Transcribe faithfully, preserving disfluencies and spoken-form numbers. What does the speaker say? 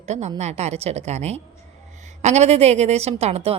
നന്നായിട്ട് അരച്ചെടുക്കാനേ. അങ്ങനെ ഇത് ഏകദേശം തണുത്ത്.